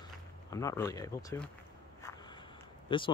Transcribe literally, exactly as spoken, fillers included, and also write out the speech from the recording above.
I'm not really able to. This one.